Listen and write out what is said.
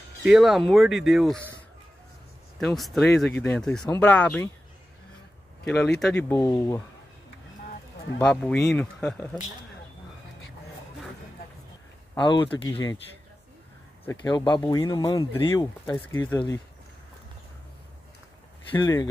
Pelo amor de Deus. Tem uns três aqui dentro. Eles são brabos, hein? Aquele ali tá de boa. Um babuíno. A outra aqui, gente. Isso aqui é o babuíno mandril. Tá escrito ali. Que legal.